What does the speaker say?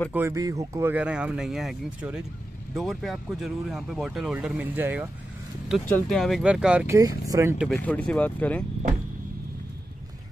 पर कोई भी हुक वगैरह यहाँ नहीं है, hanging storage. Door पे आपको ज़रूर यहाँ पे बॉटल होल्डर मिल जाएगा। तो चलते हैं अब एक बार कार के फ्रंट पे थोड़ी सी बात करें।